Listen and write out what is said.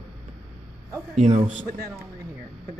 Okay. You know, Put that all in here. Put